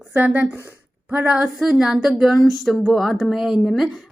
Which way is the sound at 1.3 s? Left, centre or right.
Centre.